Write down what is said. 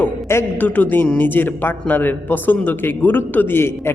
এক দুটো দিন নিজের পার্টনারের পছন্দকে গুরুত্ব দিয়ে।